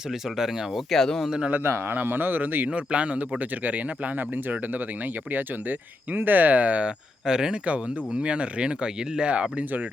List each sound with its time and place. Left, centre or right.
0.1 s speech: centre
0.7 s speech: centre
2.0 s speech: right
2.6 s speech: right
6.8 s speech: centre
7.6 s speech: right